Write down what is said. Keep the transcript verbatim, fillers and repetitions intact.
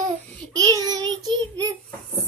Usually keep this.